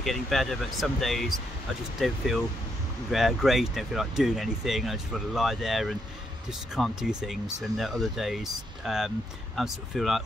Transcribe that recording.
Getting better, but some days I just don't feel great, don't feel like doing anything. I just want to lie there and just can't do things. And other days I sort of feel like